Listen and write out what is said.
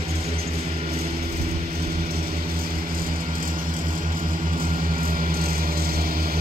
(no speech)